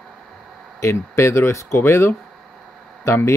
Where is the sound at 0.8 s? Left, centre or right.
Left.